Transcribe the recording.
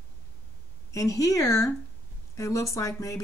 And here, it looks like maybe